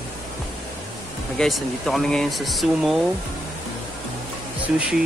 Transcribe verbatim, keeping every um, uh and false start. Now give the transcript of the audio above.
Okay guys, nandito kami ngayon sa Sumo Sushi.